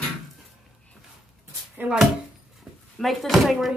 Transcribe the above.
And like make this thing right